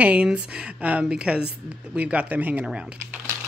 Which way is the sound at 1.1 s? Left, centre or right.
Right.